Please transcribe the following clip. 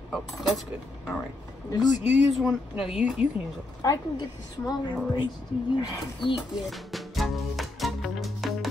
Oh, that's good. All right. You use one. No, you can use it. I can get the smaller ones to use to eat with.